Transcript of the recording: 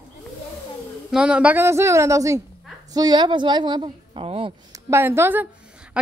No, no, va que no es suyo, Brenda, ¿o sí? Suyo es para su iPhone, es para. Oh. Vale, entonces.